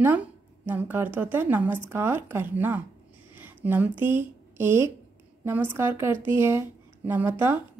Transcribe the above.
नम, नम का अर्थ होता है नमस्कार करना। नमती एक नमस्कार करती है। नमता।